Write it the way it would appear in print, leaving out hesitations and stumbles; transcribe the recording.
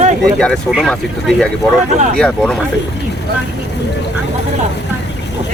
দেখি আরে ছোট মাছ একটু দেখি আগে, বড় টোপ দিয়া বড় মাছ।